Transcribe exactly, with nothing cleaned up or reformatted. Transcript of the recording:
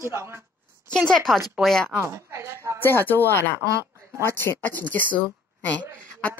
凊彩泡一杯啊，哦，这号做我啦，我我穿我穿这束，嘿，啊。